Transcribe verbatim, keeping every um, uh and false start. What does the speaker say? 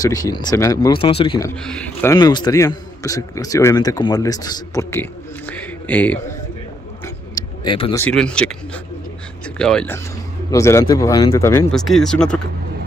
Original, se me, me gusta más original. También me gustaría, pues sí, obviamente acomodarle estos, porque eh, eh, pues no sirven, chequen. Se queda bailando. Los de adelante probablemente también, pues que es una troca.